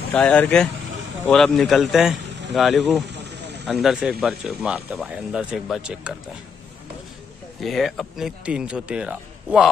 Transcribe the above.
Tyre के। और अब निकलते हैं गाड़ी को अंदर से एक बार चेक मारते हैं भाई, अंदर से एक बार चेक करते हैं। ये है अपनी 313। वाह।